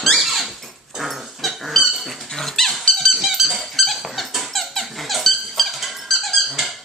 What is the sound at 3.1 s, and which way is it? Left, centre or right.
Squeak, centre.